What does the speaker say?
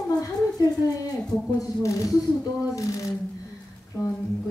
하루 이틀 사이에 벚꽃이 정말 우수수 떨어지는 그런.